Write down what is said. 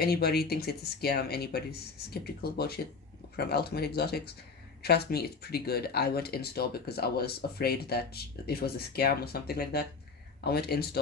Anybody thinks it's a scam, anybody's skeptical about shit from Ultimate Exotix, trust me, it's pretty good. I went in store because I was afraid that it was a scam or something like that. I went in store.